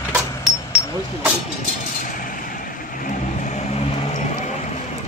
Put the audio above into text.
(no speech)